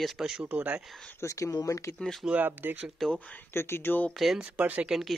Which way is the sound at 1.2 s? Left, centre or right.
Left.